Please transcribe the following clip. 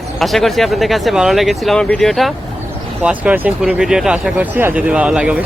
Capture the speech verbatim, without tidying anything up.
আশা করছি আপনাদের কাছে ভালো লেগেছিল আমার ভিডিওটা, ওয়াচ করেছেন পুরো ভিডিওটা আশা করছি। আর যদি ভালো লাগে অবশ্যই।